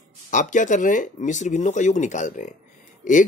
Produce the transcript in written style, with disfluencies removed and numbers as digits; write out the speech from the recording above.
आप क्या कर रहे हैं, मिश्र भिन्नों का योग निकाल रहे हैं। एक।